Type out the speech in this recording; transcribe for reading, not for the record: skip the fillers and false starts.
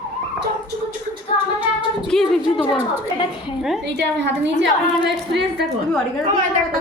কি কি দেবো? এইটা আমি হাতে নিয়েছি, আপনার এক্সপিরিয়েন্স দেখো। তুমি অরিগানো।